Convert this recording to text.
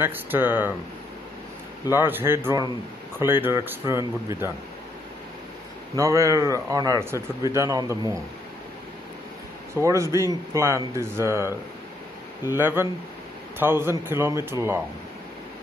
Next Large Hadron Collider experiment would be done. Nowhere on Earth, it would be done on the moon. So what is being planned is 11,000 kilometer long.